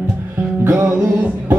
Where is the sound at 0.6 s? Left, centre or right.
Right.